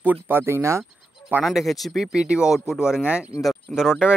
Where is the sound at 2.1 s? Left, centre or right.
Centre.